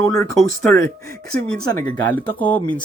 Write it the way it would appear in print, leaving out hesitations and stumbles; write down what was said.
Roller coaster eh. Kasi minsan nagagalit ako, minsan